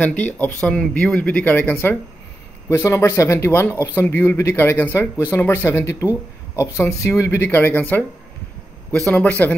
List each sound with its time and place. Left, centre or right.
0.0 s speech: left
0.6 s speech: centre
1.2 s speech: left
2.7 s speech: left
7.4 s speech: left
8.9 s speech: centre
9.2 s speech: left